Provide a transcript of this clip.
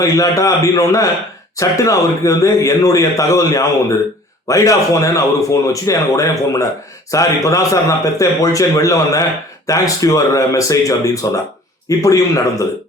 இல்லாட்டா அப்படின்னு சட்டுன்னு அவருக்கு வந்து என்னுடைய தகவல் ஞாபகம் வந்தது. வைடா ஃபோனு அவருக்கு ஃபோன் வச்சுட்டு எனக்கு உடனே ஃபோன் பண்ணார். சார் இப்போதான் சார் நான் பெத்தே போயிச்சேன்னு வெளில வந்தேன், thanks to your message அப்படின்னு சொன்னார். இப்படியும் நடந்தது.